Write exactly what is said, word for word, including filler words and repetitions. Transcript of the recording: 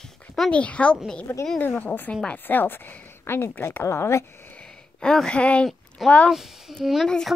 Not he helped me, but he didn't do the whole thing by himself. I did like a lot of it. Okay, well, I'm gonna.